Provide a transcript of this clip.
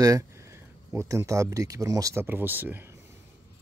Vou tentar abrir aqui para mostrar para você.